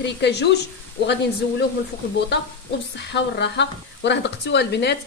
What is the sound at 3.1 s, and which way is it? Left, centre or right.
Speech, left.